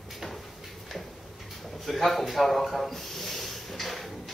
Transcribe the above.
สวัสดีครับผมชาวร็อกครับ